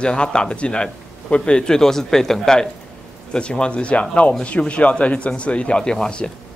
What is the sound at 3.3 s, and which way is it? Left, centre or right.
A man's voice, left.